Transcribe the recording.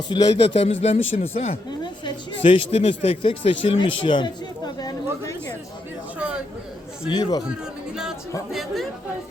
Fasulyeyi de temizlemişsiniz ha. Seçtiniz tek tek, seçilmiş yani. Seçiyor tabii, elimizden gel. İyi bakın. İlacını dedi.